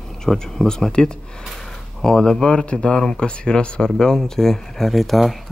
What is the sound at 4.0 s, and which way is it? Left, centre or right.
A man's voice, centre.